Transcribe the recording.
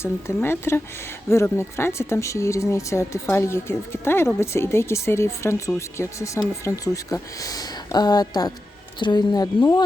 См. Виробник Франції, там ще є різниця, Тефаль в Китаї робиться і деякі серії французькі. Це саме французька. Так, тройне дно.